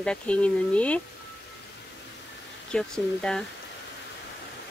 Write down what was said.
갱이 눈이 귀엽습니다.